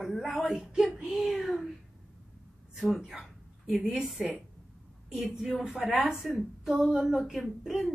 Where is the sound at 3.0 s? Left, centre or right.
Centre.